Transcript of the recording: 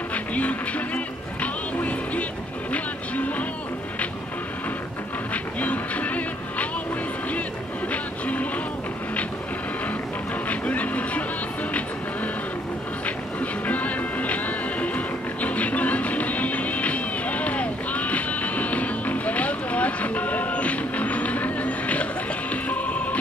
You can't always get what you want. You can't always get what you want. But if you try sometimes, you might find you get what you need. I love to watch him go.